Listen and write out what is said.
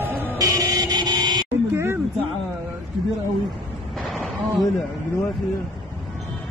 كام؟ بتاع كبير قوي. ولع دلوقتي.